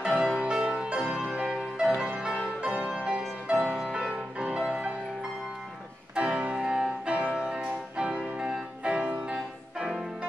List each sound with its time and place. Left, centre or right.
0.0 s music: centre
6.1 s music: right